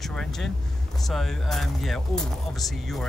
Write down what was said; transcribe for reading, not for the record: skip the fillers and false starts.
Engine. So yeah, all obviously Euro.